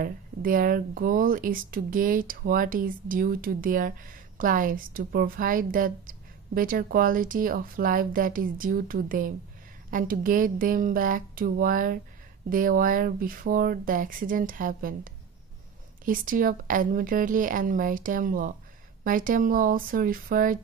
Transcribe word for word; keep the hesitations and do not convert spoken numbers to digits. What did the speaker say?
Their goal is to get what is due to their clients, to provide that better quality of life that is due to them, and to get them back to where they were before the accident happened. History of Admiralty and Maritime Law. Maritime law, also referred